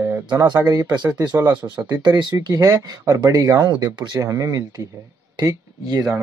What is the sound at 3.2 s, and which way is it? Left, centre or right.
Speech, right.